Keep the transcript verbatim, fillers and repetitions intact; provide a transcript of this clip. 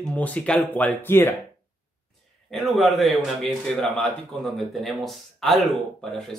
Musical cualquiera, en lugar de un ambiente dramático en donde tenemos algo para